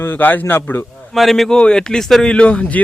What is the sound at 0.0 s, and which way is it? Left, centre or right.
Speech, left.